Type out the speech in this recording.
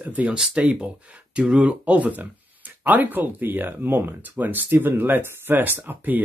The unstable to rule over them. I recall the moment when Stephen Lett first appeared.